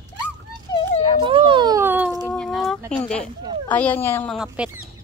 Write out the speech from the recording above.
Oh, hindi. Ayaw niya ng mga pet.